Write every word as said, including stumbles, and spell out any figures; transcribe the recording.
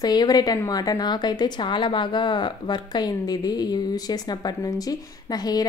Favourite అనమాట. నాకైతే చాలా బాగా వర్క్ అయింది ఇది యూజ్ చేసినప్పటి నుంచి నా హెయిర్.